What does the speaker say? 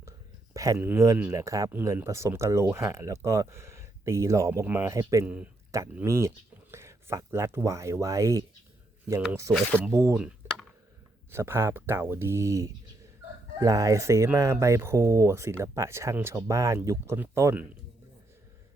แผ่นเงินนะครับ เงินผสมกับโลหะ แล้วก็ ตีหลอมออกมาให้เป็นกันมีด ฝักรัดหวายไว้ ยังสวยสมบูรณ์ สภาพเก่าดี ลายเสมาใบโพศิลปะช่างชาวบ้านยุคต้นๆ